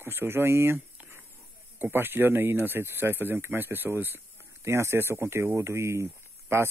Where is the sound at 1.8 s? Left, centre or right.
Right.